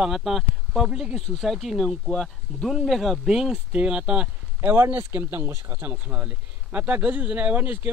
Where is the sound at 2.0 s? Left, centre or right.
Centre.